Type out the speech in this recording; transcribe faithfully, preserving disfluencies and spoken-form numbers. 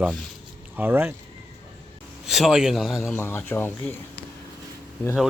Alright. So ayun na nga no, mga kachongki. Sa